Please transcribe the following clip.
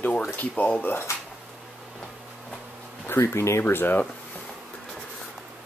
Door to keep all the creepy neighbors out.